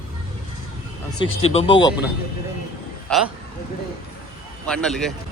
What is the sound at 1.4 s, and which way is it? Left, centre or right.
Speech, centre.